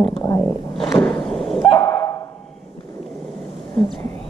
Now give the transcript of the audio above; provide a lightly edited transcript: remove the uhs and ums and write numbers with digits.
Don't bite. Okay.